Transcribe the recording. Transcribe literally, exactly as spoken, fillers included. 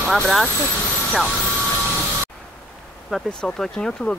Um abraço, tchau. Olá pessoal, tô aqui em outro lugar.